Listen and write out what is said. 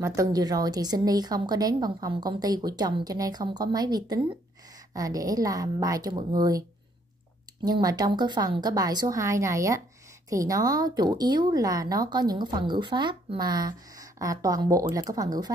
Mà tuần vừa rồi thì Sunny không có đến văn phòng công ty của chồng cho nên không có máy vi tính để làm bài cho mọi người. Nhưng mà trong cái phần cái bài số 2 này á thì nó chủ yếu là nó có những cái phần ngữ pháp mà toàn bộ là cái phần ngữ pháp.